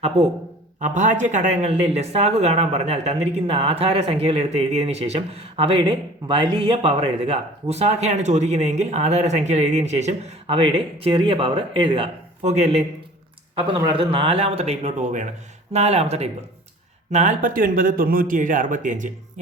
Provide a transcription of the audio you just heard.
അപ്പോൾ അഭാജ്യ ഘടകങ്ങളുടെ ലസാഗു കാണാൻ പറഞ്ഞാൽ തന്നിരിക്കുന്ന ആധാര സംഖ്യകൾ എടുത്ത് എഴുതിയതിന് ശേഷം അവയുടെ വലിയ പവർ എഴുതുക. ഉസാഖയാണ് ചോദിക്കുന്നതെങ്കിൽ ആധാര സംഖ്യകൾ എഴുതിയതിന് ശേഷം അവയുടെ ചെറിയ പവർ എഴുതുക. ഓക്കെ അല്ലേ? അപ്പോൾ നമ്മളടുത്ത് നാലാമത്തെ ടൈപ്പിലോട്ട് പോവുകയാണ്. നാലാമത്തെ ടൈപ്പ് 49 97 65.